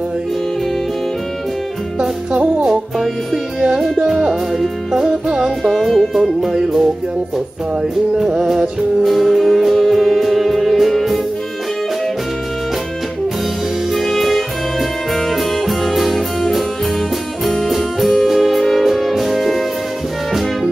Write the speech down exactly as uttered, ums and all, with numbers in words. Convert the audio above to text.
ตัดเขาออกไปเสียได้หาทางตั้งต้นใหม่โลกยังสดใสน่าเชย